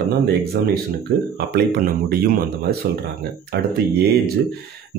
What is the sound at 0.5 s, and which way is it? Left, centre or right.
Speech, right.